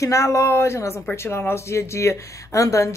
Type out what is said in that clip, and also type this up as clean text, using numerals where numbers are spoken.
Aqui na loja, nós vamos partilhar o nosso dia a dia andando.